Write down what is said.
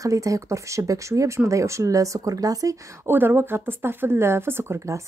خليته يقطر في الشباك شوية باش ما نضيعوش السكر glacé، ودروك غطسته في السكر glacé.